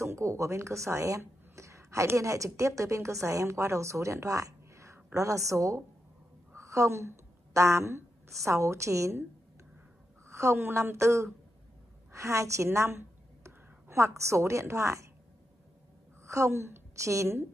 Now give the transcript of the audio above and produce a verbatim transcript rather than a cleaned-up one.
Dụng cụ của bên cơ sở em, hãy liên hệ trực tiếp tới bên cơ sở em qua đầu số điện thoại, đó là số không tám sáu chín không năm tư hai chín năm hoặc số điện thoại không chín.